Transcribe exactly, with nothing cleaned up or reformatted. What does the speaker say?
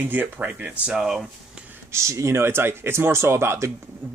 Get pregnant. So, she, you know, it's like, it's more so about the.